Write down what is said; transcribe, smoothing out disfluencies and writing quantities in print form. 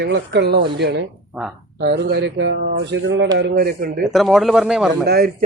കാര്യങ്ങളൊക്കെ ഉള്ള വണ്ടിയാണ്. ടയറും കാര്യമൊക്കെ ആവശ്യത്തിനുള്ള ടയറും കാര്യമൊക്കെ ഉണ്ട്. എത്ര മോഡൽ പറഞ്ഞേ മറന്നു?